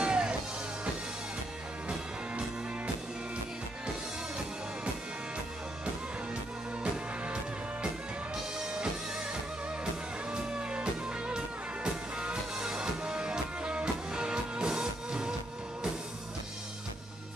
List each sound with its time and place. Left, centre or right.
0.0 s music: centre
10.3 s music: centre